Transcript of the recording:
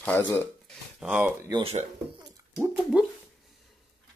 牌子，然后用水。